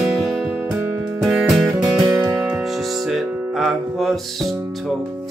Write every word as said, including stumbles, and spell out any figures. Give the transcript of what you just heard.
She said I was told.